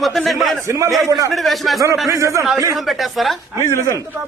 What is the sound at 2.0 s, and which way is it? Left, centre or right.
Speech, right.